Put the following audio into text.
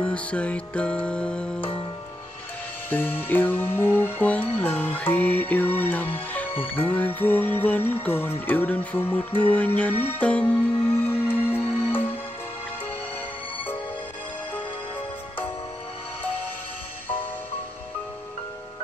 Say tơ. Tình yêu mù quáng là khi yêu lầm một người vương vẫn còn yêu đơn phương một người nhẫn tâm.